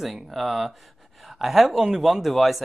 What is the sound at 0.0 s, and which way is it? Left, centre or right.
Speech, centre.